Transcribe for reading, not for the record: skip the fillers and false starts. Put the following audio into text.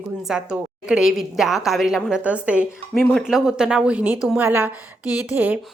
निघून जातो. इकडे विद्या कावेरीला म्हणत असते, मी म्हटलं होतं ना वहिनी तुम्हाला की इथे.